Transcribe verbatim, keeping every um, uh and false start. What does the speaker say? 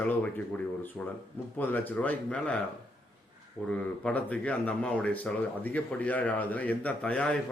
செலவு வைக்கக்கூடிய ஒரு சூழல். முப்பது லட்ச ரூபாய்க்கு மேலே ஒரு படத்துக்கு அந்த அம்மாவுடைய செலவு அதிகப்படியாக ஆகுதுன்னா எந்த தயாரிப்பு.